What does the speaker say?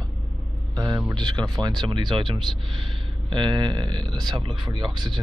And we're just going to find some of these items. Let's have a look for the oxygen.